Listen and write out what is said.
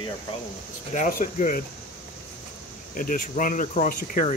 Douse it good and just run it across the carrier.